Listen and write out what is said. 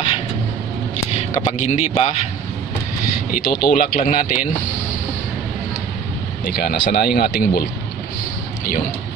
Kapag hindi pa, itutulak lang natin. Teka, nasa na yung ating bolt? Ayun.